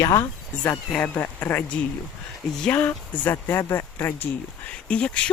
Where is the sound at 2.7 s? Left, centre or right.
Left.